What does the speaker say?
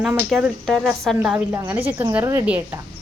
നമുക്കത് ഇട്ടാൽ രസം ഉണ്ടാവില്ല. അങ്ങനെ ചിക്കൻ കറി റെഡി ആയിട്ടാ.